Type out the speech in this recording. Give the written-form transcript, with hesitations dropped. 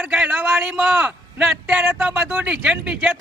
ગયલાવાળીમાં ને અત્યારે તો બધું ડીજે ને બીજે.